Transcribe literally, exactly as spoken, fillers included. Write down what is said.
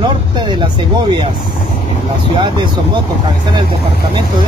Norte de las Segovias, en la ciudad de Somoto, cabecera del departamento de